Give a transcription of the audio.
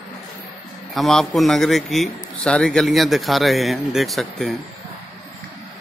हम आपको नगरे की सारी गलियां दिखा रहे हैं, देख सकते हैं।